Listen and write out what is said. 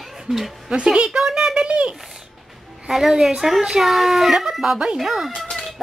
O, sige, ikaw na, dali. Hello there, sunshine. Dapat babay na.